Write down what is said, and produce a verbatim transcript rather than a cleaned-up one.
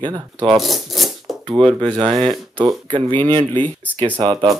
है ना। तो आप टूर पे जाएं तो कन्वीनियंटली इसके साथ आप।